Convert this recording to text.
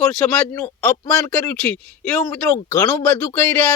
સમાજનું અપમાન કર્યું છે, એવું મિત્રો ઘણું બધું કહી રહ્યા.